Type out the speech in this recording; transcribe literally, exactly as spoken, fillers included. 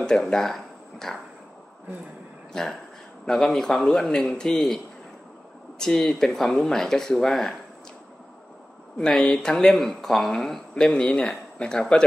เติมได้นะครับ นะเราก็มีความรู้อันหนึ่งที่ ที่เป็นความรู้ใหม่ก็คือว่า ในทั้งเล่มของเล่มนี้เนี่ยนะครับก็จะ